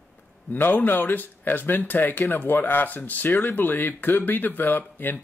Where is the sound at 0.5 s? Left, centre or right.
Left.